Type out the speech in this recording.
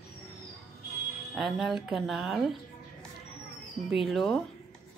Anal canal below.